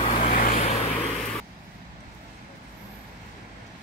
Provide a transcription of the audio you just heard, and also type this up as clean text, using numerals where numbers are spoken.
(no speech)